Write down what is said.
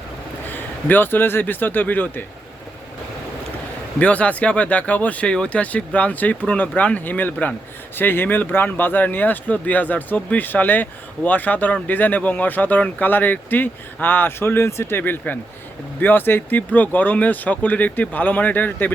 Viewers, চলে এসেছে বিস্তারিত ভিডিওতে। ভিউয়ার্স, আজকে আবার দেখাবো সেই ঐতিহাসিক ব্র্যান্ড, সেই পুরনো ব্র্যান্ড হিমেল ব্র্যান্ড। সেই হিমেল ব্র্যান্ড বাজারে নিয়ে আসলো 2024 সালে অসাধারণ ডিজাইন এবং অসাধারণ কালারের একটি 16 ইঞ্চি টেবিল ফ্যান। ভিউয়ার্স, এই তীব্র গরমে সকলের একটি ভালো মানের টেবিল।